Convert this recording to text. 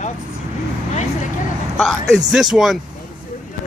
It's this one.